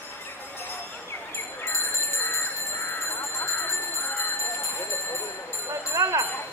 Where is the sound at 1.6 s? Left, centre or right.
Left.